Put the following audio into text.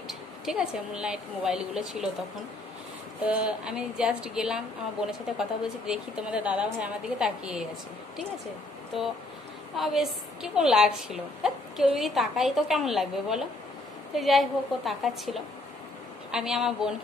ঠিক আছে, মুনলাইট মোবাইলগুলো ছিল তখন। তো আমি জাস্ট গেলাম, আমার বোনের সাথে কথা বলছি, দেখি তোমাদের দাদা ভাই আমার দিকে তাকিয়ে আছে, ঠিক আছে। তো আমার বেশ কীরকম লাগছিলো, কেউ যদি তাকাই তো কেমন লাগবে বলো। তো যাই হোক, ও তাকাচ্ছিলো। আমি আমার বোনকে।